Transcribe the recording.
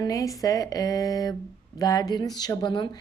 Neyse verdiğiniz çabanın.